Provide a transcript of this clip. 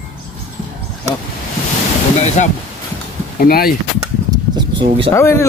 Oh. Una isab. Unay. Sugis. Awi.